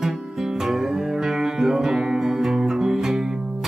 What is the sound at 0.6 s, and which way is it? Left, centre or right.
Music, centre.